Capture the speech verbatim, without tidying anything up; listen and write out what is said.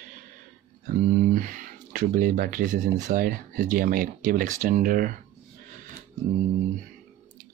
Um, triple A batteries is inside, H D M I cable extender, um,